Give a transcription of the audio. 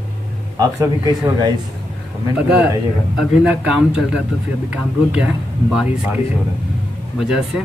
आप सभी कैसे हो गाइस, कमेंट में बताइएगा। अभी ना काम चल रहा है तो फिर अभी काम रुक गया है बारिश के वजह से।